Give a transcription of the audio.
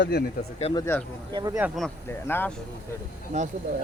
দিয়ে নিতেছে, ক্যামেরা দিয়ে আসবো না। ক্যামেরা দিয়ে আসবো না, না। না আসলে।